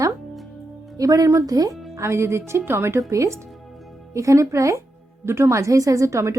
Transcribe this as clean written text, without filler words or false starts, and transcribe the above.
এবার এর মধ্যে আমি দিয়ে দিচ্ছি টমেটো পেস্ট। এখানে প্রায় দুটো মাঝারি সাইজের টমেটো।